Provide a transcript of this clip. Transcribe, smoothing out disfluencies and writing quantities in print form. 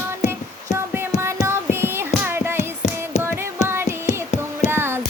সবে মানবী হারাইছে ঘর বাড়ি, তোমরা।